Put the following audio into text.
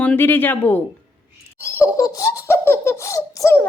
মন্দিরে যাব। কি?